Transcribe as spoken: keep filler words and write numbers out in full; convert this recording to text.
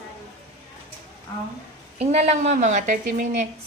Oh. Ingna lang, ma'am, mga thirty minutes.